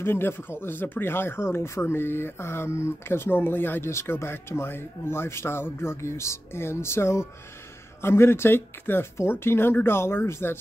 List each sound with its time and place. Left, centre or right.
0.0 s speech: left